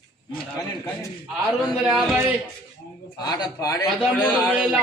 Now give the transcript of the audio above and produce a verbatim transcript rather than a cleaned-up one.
ఆరు వందల యాభై. పాట పాడే. పదమూడు వేల.